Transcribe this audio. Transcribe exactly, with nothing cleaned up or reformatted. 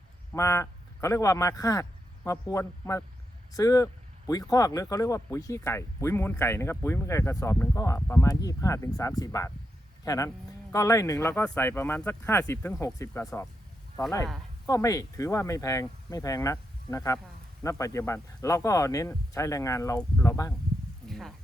มาเขาเรียกว่ามาคาดมาพรวนมา ซื้อปุ๋ยคอกหรือเขาเรียกว่าปุ๋ยขี้ไก่ ปุ๋ยมูลไก่นะครับ ปุ๋ยมูลไก่กระสอบหนึ่งก็ประมาณ ยี่สิบห้าถึงสามสิบ บาท แค่นั้นก็ไร่หนึ่งเราก็ใส่ประมาณสัก ห้าสิบถึงหกสิบ กระสอบ ต่อไร่ ค่ะ ก็ไม่ถือว่าไม่แพงไม่แพงนักนะครับ ค่ะ ณปัจจุบันเราก็เน้นใช้แรงงานเราเราบ้าง ค่ะ